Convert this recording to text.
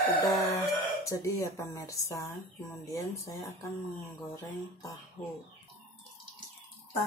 Sudah jadi ya pemirsa. Kemudian saya akan menggoreng tahu.